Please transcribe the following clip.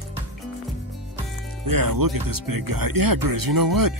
Yeah, look at this big guy. Yeah, Grizz, you know what?